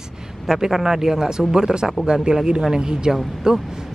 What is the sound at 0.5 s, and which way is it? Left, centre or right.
A man's voice, centre.